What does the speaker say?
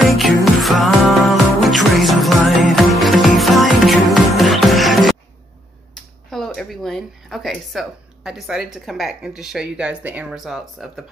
I could follow a trace of light, if I could. Hello everyone. Okay, so I decided to come back and just show you guys the end results of the